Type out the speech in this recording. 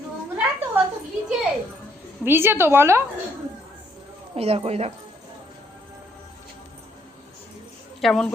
নোংরা তো, অত ভিজে। ভিজে তো বলো। এই দেখো, এই দেখো কেমন।